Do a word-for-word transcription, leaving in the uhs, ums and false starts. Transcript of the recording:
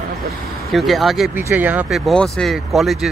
क्योंकि आगे पीछे यहाँ पे बहुत से कॉलेजेस।